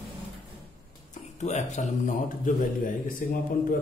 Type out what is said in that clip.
To epsilon naught जो value आएगी sigma upon 2।